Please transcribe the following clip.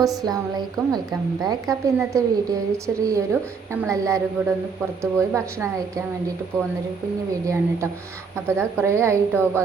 അസ്സലാമു അലൈക്കും, welcome back. അപ്പോൾ ഇന്നത്തെ വീഡിയോയിൽ ചെറിയൊരു നമ്മളെല്ലാവരും കൂടെ ഒന്ന് പുറത്ത് പോയി ഭക്ഷണം കഴിക്കാൻ വേണ്ടിയിട്ട് പോകുന്നൊരു കുഞ്ഞു വീഡിയോ ആണ് കേട്ടോ. അപ്പോൾ ഇതാ കുറേ ആയിട്ടോ.